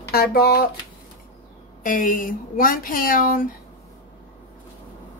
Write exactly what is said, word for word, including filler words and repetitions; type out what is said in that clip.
I bought a one pound.